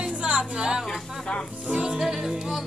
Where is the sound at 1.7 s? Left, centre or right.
Right.